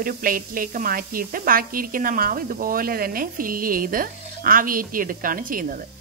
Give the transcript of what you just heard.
ഒരു പ്ലേറ്റിലേക്ക് മാറ്റിയിട്ട് ബാക്കിയിരിക്കുന്ന മാവ് ഇതുപോലെ തന്നെ ഫില്ല് ചെയ്ത് ആവിയേറ്റി എടുക്കുകയാണ് ചെയ്യുന്നത്.